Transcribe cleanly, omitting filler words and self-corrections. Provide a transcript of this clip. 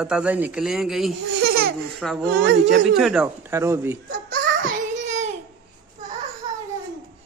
ताज़ा ही निकले हैं कहीं। और दूसरा वो नीचे, पीछे जाओ, ठहरो अभी।